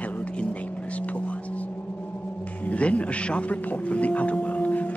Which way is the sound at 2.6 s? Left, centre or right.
Left.